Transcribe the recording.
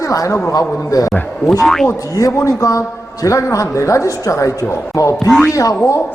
라인업으로 가고 있는데 55 뒤에 보니까 제가 알기로는 한 네 가지 숫자가 있죠. 뭐 B하고.